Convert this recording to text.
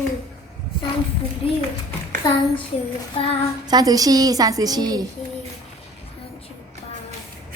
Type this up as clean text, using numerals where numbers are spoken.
36，38。 37，37。 38。